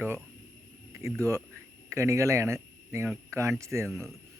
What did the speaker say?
ഇത് കെണികളെയാണ് നിങ്ങൾ കാണിച്ചു തരുന്നത്.